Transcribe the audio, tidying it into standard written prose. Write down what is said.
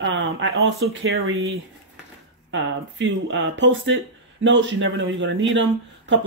I also carry a few Post-it notes. You never know when you're going to need them. A couple